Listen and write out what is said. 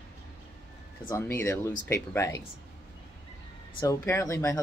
Because on me, they're loose paper bags. So apparently my